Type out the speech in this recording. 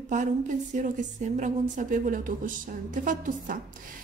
Un pensiero che sembra consapevole e autocosciente. Fatto sta.